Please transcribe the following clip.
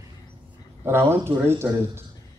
But I want to reiterate.